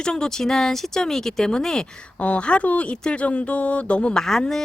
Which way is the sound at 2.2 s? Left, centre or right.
Left.